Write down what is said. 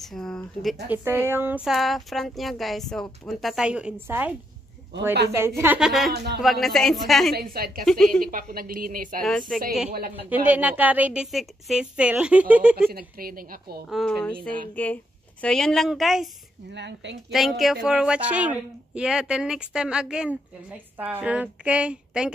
So, ito yung sa front niya, guys. So, punta tayo inside. Pwede sa Oh, pangit. Inside. No, Huwag na sa inside. Huwag na sa inside kasi hindi pa ako naglinis. Oh, sige. Same, walang nagbago. Hindi naka-ready si Cecil. Oo, kasi nag-training ako Oh, kanina. Sige. So, yun lang, guys. Yun lang. Thank you. Till Thank you for next watching. Time. Yeah, till next time again. Till next time. Okay. Thank